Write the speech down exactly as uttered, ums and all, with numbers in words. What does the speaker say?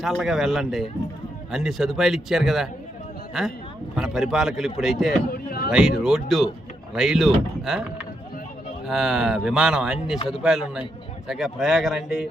చల్లగా వెళ్ళండి. అన్ని సదుపాయాలు ఇచ్చారు కదా. ఆ? మన పరిపాలకులు ఇప్పుడైతే రైలు, రోడ్డు, రైలు, ఆ? ఆ, విమానం, అన్ని సదుపాయాలు ఉన్నాయి. చక్కగా ప్రయాగ రండి.